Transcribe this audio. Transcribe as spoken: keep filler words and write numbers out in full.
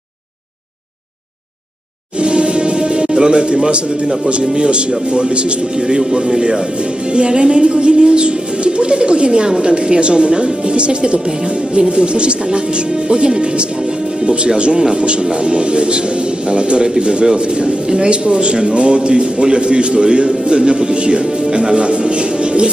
Θέλω να ετοιμάσετε την αποζημίωση απόλυσης του κυρίου Κορνηλιάδη. Η Αρένα είναι η οικογένειά σου. Και πού ήταν η οικογένειά μου όταν τη χρειαζόμουν; Έχεις έρθει εδώ πέρα για να διορθώσεις τα λάθη σου, όχι για να κάνεις κι άλλα. Υποψιαζόμουν πόσο λαμόγια είσαι, αλλά τώρα επιβεβαιώθηκα. Εννοείς πως; Εννοώ ότι όλη αυτή η ιστορία ήταν μια αποτυχία, ένα λάθος.